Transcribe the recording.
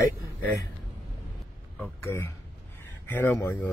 Đây. Ok. Hello mọi người.